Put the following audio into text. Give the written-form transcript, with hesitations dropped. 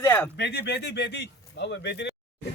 Bedi, Bedi, Bedi. Bedi.